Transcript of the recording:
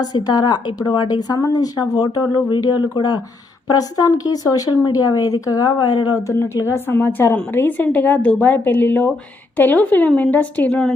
సితార. ఇప్పుడు వాటికి సంబంధించిన ఫోటోలు, వీడియోలు కూడా ప్రస్తుతానికి సోషల్ మీడియా వేదికగా వైరల్ అవుతున్నట్లుగా సమాచారం. రీసెంట్గా దుబాయ్ పెళ్లిలో తెలుగు ఫిలిం ఇండస్ట్రీలో.